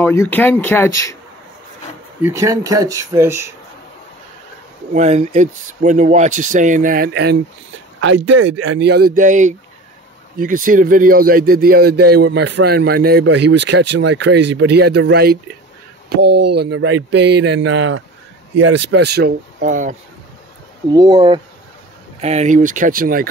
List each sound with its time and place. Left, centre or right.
0.0 s speech: centre
2.2 s speech: centre
4.9 s a man's voice: right
16.5 s a man's voice: right
20.9 s speech: centre; by 23.2 s right